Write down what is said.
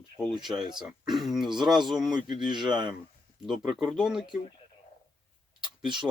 Получається. Зразу ми під'їжджаємо до прикордонників. Пішла.